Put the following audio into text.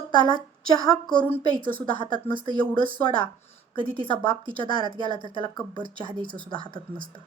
स्वतःला चहा करून प्यायचं सुद्धा हातात नसतं. एवढंच सोडा, कधी तिचा बाप तिच्या दारात गेला तर त्याला कब्बर चहा द्यायचं सुद्धा हातात नसतं.